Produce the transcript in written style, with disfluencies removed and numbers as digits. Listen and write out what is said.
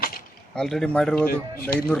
Already ಮಾಡಿರ್ಬೋದು ಒಂದು 500.